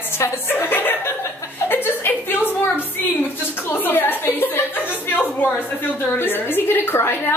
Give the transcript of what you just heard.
Test. It feels more obscene with just close-up faces. It just feels worse. I feel dirtier. Is he gonna cry now?